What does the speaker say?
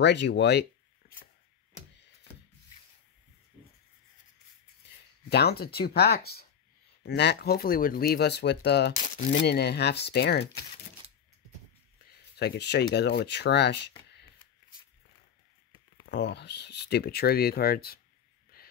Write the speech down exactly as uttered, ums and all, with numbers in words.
Reggie White. Down to two packs. And that hopefully would leave us with uh, a minute and a half sparing. So I could show you guys all the trash. Oh, stupid trivia cards.